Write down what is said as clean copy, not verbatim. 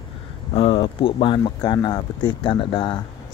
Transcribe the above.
ពួកបានមកកាន់ប្រទេសកាណាដា។